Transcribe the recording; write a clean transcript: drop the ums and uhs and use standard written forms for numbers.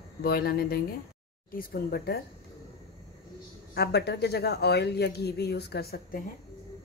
Boil आने देंगे। Teaspoon butter. आप बटर के जगह ऑयल या घी भी यूज़ कर सकते हैं।